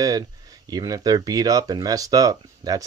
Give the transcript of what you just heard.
Even if they're beat up and messed up, that's